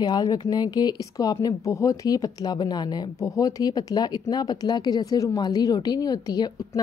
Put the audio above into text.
ख्याल रखना है कि इसको आपने बहुत ही पतला बनाना है, बहुत ही पतला, इतना पतला कि जैसे रुमाली रोटी नहीं होती है उतना।